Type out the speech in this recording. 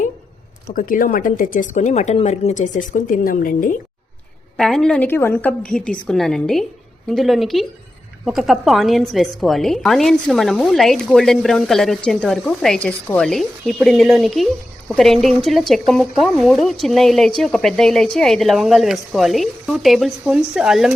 1 kilo mutton తెచ్చేసుకొని mutton మరిగిన చేసేసుకొని తిందాం రండి. ప్యాన్లోనికి 1 కప్ ఘీ తీసుకున్నానండి. ఇందులోనికి 1 కప్పు ఆనియన్స్ వేసుకోవాలి. ఆనియన్స్ను మనము light golden brown colour వచ్చేంత వరకు ఫ్రై చేసుకోవాలి. ఇప్పుడు ఇందులోనికి ఒక 2 ఇంచుల చెక్క ముక్క, 3 చిన్న ఇలైచి, ఒక పెద్ద ఇలైచి, 5 లవంగాలు వేసుకోవాలి. 2 టేబుల్ స్పూన్స్ అల్లం.